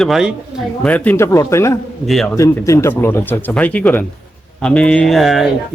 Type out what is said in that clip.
ভাইয়া তিনটা প্লট, তাই না? জি, আমাদের তিনটা প্লট। আচ্ছা আচ্ছা, ভাই কি করেন? আমি।